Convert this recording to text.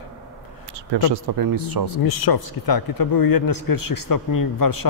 Czy pierwszy stopień mistrzowski? Mistrzowski, tak. I to były jedne z pierwszych stopni w Warszawie.